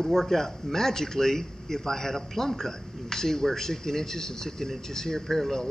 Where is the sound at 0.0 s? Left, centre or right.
Centre.